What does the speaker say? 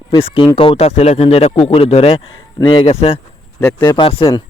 Piece king কবুতর ছিল, কিন্তু এটা কুকুরে ধরে নিয়ে গেছে, দেখতে পারছেন।